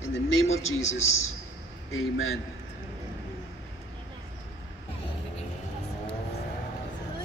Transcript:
In the name of Jesus, amen.